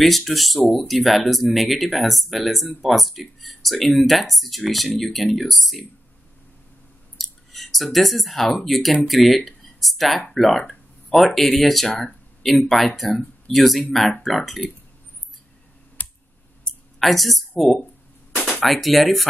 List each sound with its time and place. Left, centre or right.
0.0 s speech: centre
7.2 s speech: centre
16.0 s clicking: left
16.6 s a sound: centre
18.3 s a sound: centre
18.6 s speech: centre